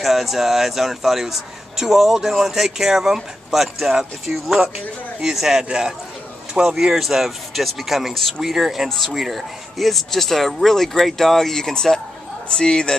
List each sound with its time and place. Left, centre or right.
0.0 s a man's voice: centre